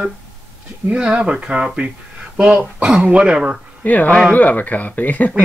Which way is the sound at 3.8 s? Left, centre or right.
Left.